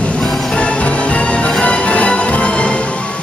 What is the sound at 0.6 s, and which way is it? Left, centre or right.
Music, left.